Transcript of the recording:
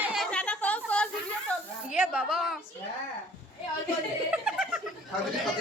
ইয়ে বাবা।